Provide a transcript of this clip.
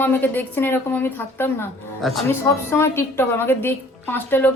আমাকে দেখছেন এরকম আমি থাকতাম না। আমি সব সময় টিপটপ, আমাকে দেখ পাঁচটা লোক।